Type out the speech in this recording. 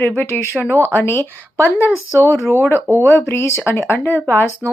Railway સ્ટેશનો અને 1500 road overbridge અને અંડરપાસનો.